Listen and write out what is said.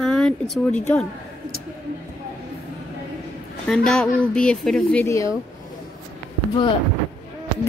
And it's already done. And that will be it for the video. But.